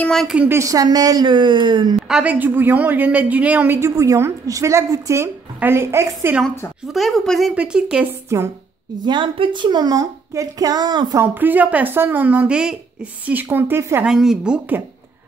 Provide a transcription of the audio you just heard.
Moins qu'une béchamel avec du bouillon. Au lieu de mettre du lait, on met du bouillon. Je vais la goûter. Elle est excellente. Je voudrais vous poser une petite question. Il y a un petit moment, quelqu'un, enfin plusieurs personnes m'ont demandé si je comptais faire un e-book.